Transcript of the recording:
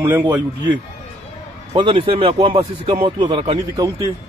Mlengo wa UDA. Kwanza niseme ya kwamba sisi kama watu wa Tharaka Nithi County.